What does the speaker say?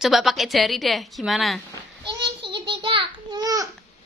Coba pakai jari deh, gimana? Ini segitiga.